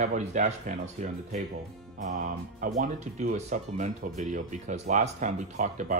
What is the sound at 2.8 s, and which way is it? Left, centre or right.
Speech, right.